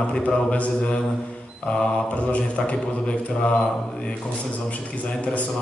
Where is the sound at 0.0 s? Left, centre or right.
Centre.